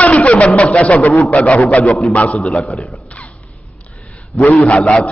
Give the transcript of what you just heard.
भी कोई बदबख्त ऐसा जरूर पैदा होगा जो अपनी मां से ज़िना करेगा। वही हालात।